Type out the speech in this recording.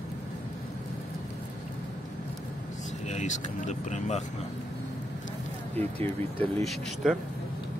Сега искам да премахна литиевите листчета.